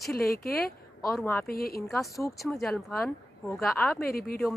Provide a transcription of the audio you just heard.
लेके और वहाँ पे ये इनका सूक्ष्म जलपान होगा। आप मेरी वीडियो।